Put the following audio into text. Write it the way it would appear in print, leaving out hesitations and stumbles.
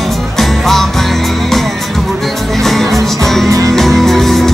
My man would let me stay.